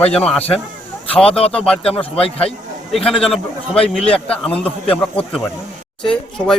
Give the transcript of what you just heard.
সবাই যেন আসেন, খাওয়া দাওয়া তো বাড়িতে আমরা সবাই খাই, এখানে যেন সবাই মিলে একটা আনন্দ ফুর্তি আমরা করতে পারি। সবাই।